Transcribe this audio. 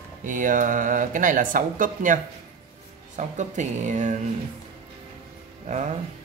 Thì cái này là 6 cúp nha. 6 cúp thì đó.